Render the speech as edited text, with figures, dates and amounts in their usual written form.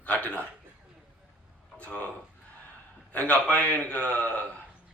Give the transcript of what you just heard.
காட்டினார். ஸோ எங்கள் அப்பா எனக்கு.